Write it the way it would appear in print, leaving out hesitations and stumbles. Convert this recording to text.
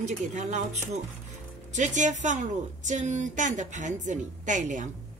就给它捞出，直接放入蒸蛋的盘子里待凉。